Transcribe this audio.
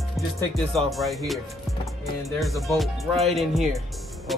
You just take this off right here, and there's a bolt right in here.